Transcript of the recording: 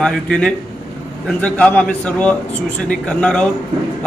महायुतीने. त्यांचं काम आम्ही सर्व शिवसैनिक करणार आहोत.